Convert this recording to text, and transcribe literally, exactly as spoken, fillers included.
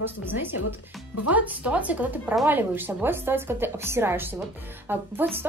Просто, вы знаете, вот бывают ситуации, когда ты проваливаешься, бывают ситуации, когда ты обсираешься. Вот а бывают ситуации,